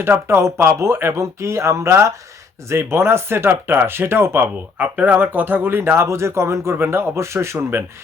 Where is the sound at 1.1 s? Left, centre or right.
Right.